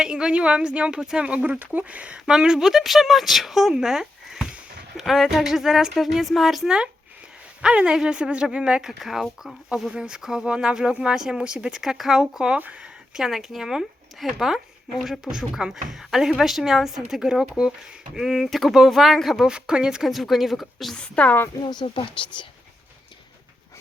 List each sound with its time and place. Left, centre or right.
0.0 s speech: centre
1.5 s speech: right; by 6.7 s centre
6.7 s speech: centre
8.8 s speech: centre
11.8 s speech: centre
12.5 s speech: right
12.8 s a sound: centre
13.3 s speech: centre
19.5 s speech: centre
20.1 s speech: centre
20.9 s a woman's voice: left